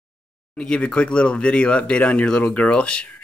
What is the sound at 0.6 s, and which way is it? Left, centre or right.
Speech, centre.